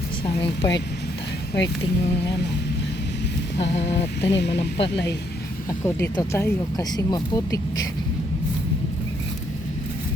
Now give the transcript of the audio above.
Sa aming parting ano, taniman ng palay. Ako dito tayo kasi maputik.